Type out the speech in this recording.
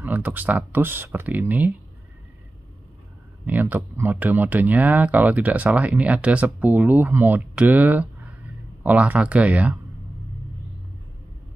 Untuk status seperti ini. Ini untuk mode-modenya, kalau tidak salah ini ada 10 mode olahraga ya.